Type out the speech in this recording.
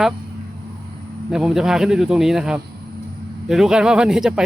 ครับ เดี๋ยวผมจะพาขึ้นไปดูตรงนี้นะครับ เดี๋ยวดูกันว่าวันนี้จะไป